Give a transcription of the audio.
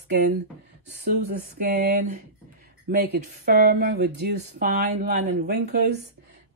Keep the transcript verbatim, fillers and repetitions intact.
Skin, soothes the skin, make it firmer, reduce fine line and wrinkles.